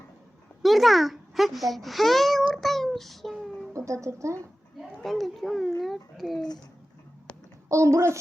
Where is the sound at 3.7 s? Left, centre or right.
Right.